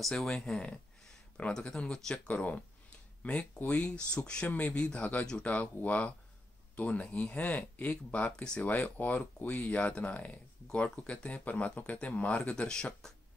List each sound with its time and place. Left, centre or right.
0.2 s speech: centre
2.1 s speech: centre